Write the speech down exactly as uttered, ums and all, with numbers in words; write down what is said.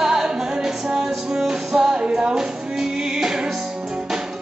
Many times we'll fight our fears.